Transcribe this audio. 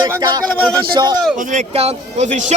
2500, 25 2500।